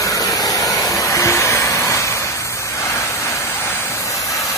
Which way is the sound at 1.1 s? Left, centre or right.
Left.